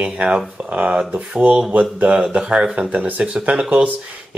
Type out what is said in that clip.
Have the Fool with the Hierophant and the Six of Pentacles.